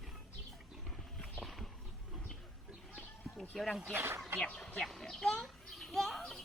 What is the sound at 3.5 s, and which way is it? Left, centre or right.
Speech, centre.